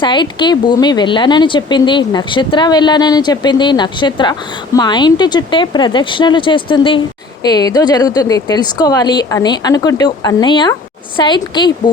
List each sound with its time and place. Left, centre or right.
0.0 s a woman's voice: centre